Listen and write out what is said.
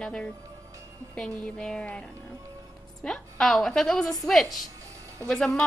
Another thingy there, I don't know. Oh, I thought that was a switch. It was a